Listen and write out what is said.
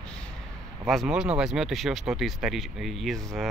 Возможно, возьмет еще что-то из